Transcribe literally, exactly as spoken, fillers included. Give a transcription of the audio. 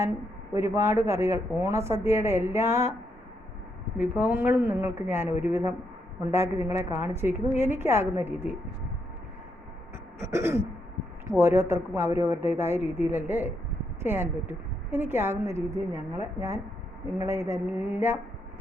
ഒരുപാട് കറികൾ, ഓണസദ്യയുടെ എല്ലാ വിഭവങ്ങളും നിങ്ങൾക്ക് ഞാൻ ഒരുവിധം ഉണ്ടാക്കി നിങ്ങളെ കാണിച്ചിരിക്കുന്നു, എനിക്കാകുന്ന രീതിയിൽ. ഓരോരുത്തർക്കും അവരവരുടേതായ രീതിയിലല്ലേ ചെയ്യാൻ പറ്റൂ. എനിക്കാകുന്ന രീതിയിൽ ഞങ്ങൾ ഞാൻ നിങ്ങളെ ഇതെല്ലാം.